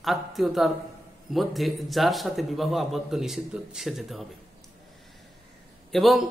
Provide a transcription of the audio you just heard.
আত্মীয়তার মধ্যে যার সাথে বিবাহ আবদ্ধ নিষিদ্ধ সে যেতে হবে। এবং